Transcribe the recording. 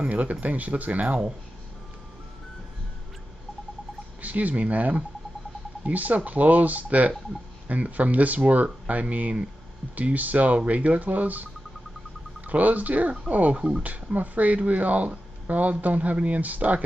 Funny looking thing. She looks like an owl. Excuse me, ma'am. Do you sell clothes that, and from this work, I mean, do you sell regular clothes? Clothes, dear? Oh, hoot. I'm afraid we all don't have any in stock.